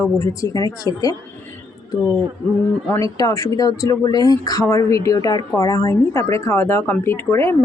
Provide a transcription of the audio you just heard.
বসেছি এখানে খেতে। তো অনেকটা অসুবিধা হচ্ছিলো বলে খাওয়ার ভিডিওটা আর করা হয়নি। তারপরে খাওয়া দাওয়া কমপ্লিট করে।